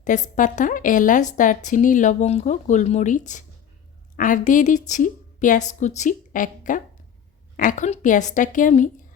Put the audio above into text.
তেজপাতা, এলাচ, দারচিনি, লবঙ্গ, গোলমরিচ, আর দিয়ে দিচ্ছি পেঁয়াজ কুচি 1 কাপ। এখন পেঁয়াজটাকে আমি